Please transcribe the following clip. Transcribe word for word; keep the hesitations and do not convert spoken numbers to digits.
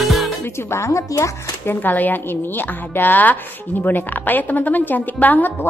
Lucu banget ya. Dan kalau yang ini ada, ini boneka apa ya teman-teman? Cantik banget.